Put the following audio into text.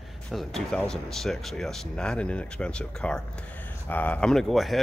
That was in 2006, so yes, not an inexpensive car. I'm going to go ahead.